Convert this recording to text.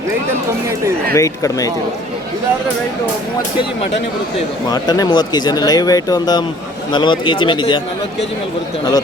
ವೆಯ್ಟಲ್ಲಿ ಕಮ್ಮಿ ಐತೆ ಇದು. ವೆಯ್ಟ್ ಕಡಿಮೆ ಐತೆ ಇದು. ಇದಾದ್ರೆ ವೆಯ್ಟ್ 30 ಕೆಜಿ ಮಟನೇ ಬರುತ್ತೆ ಇದು. ಮಟನ್ನೇ 30 ಕೆಜಿ ಅಂದರೆ ಲೈವ್ ವೆಯ್ಟ್ ಒಂದು 40 ಕೆಜಿ ಮೇಲೆ ಇದೆಯಾ? 40 ಕೆಜಿ ಮೇಲೆ ಬರುತ್ತೆ. 40.